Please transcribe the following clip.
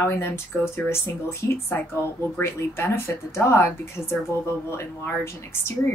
Allowing them to go through a single heat cycle will greatly benefit the dog because their vulva will enlarge and exteriorize.